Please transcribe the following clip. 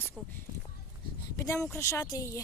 Підемо украшати її.